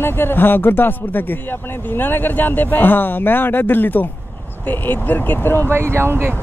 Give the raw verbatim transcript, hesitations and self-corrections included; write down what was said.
हाँ, गुरदासपुर तक। अपने दीनानगर जाते पे? हाँ, मैं आड़ा दिल्ली तो। ते इधर किधरों भाई जाओगे?